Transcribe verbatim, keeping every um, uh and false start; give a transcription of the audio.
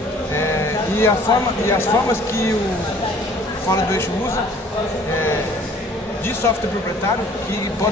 É, e, a forma, e as formas que o Fora do Eixo usa é, de software proprietário que pode.